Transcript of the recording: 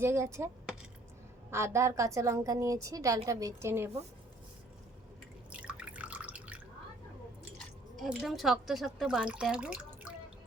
গেছে। আদা আর কাঁচা লঙ্কা নিয়েছি, ডালটা বেটে নেব। একদম শক্ত শক্ত বাটতে হবে।